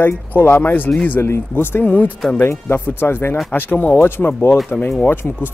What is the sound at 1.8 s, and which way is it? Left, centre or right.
Speech, left.